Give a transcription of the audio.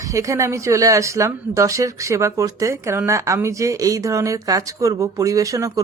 এখানে আমি চলে আসলাম দশের সেবা করতে, কেননা আমি যে এই ধরনের কাজ করব, পরিবেশনা করব।